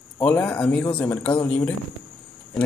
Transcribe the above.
Hola amigos de Mercado Libre. En